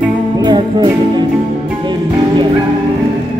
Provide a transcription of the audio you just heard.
Blair Kirby, ladies and gentlemen.